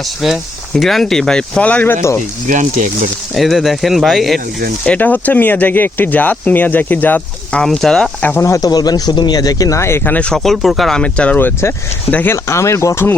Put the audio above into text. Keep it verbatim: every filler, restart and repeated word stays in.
আসবে। গ্যারান্টি ভাই, ফল আসবে তো? গ্যারান্টি একবারে। এই যে দেখেন ভাই, এ- Guarantee। এটা হচ্ছে মিয়াজাকি একটি জাত, মিয়াজাকি জাত আম চারা। এখন হয়তো বলবেন শুধু মিয়াজাকি না, এখানে সকল প্রকার আমের চারা রয়েছে। দেখেন আমের গঠন।